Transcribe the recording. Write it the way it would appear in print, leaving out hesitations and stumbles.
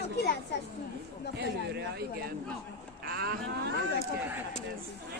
900 Előre, igen. Á, gyerekek, hát ez.